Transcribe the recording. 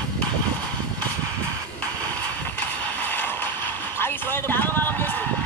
ఆగి ఆగమాగం చేసి.